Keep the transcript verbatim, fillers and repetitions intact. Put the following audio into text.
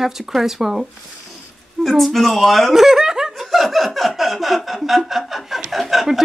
Have to cry as well. It's been a while. What